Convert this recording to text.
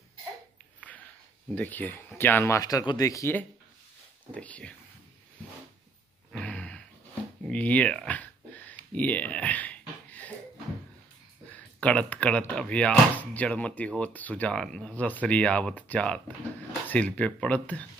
देखिए ज्ञान मास्टर को देखिए, देखिए ये कड़त कड़त अभ्यास जड़मति होत सुजान, रसरी आवत जात शिल्पे पड़त।